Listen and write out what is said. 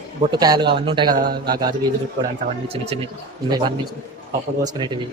బొట్టుకాయలు అవన్నీ ఉంటాయి కదా, ఆ గాజులు గీజులు పెట్టుకోవడానికి అవన్నీ చిన్న చిన్న. ఇంకా ఇవన్నీ పప్పులు పోసుకునేటివి.